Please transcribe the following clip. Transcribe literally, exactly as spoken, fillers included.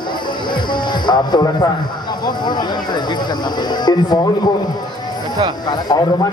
आप थोड़ा सा इस माहौल को और।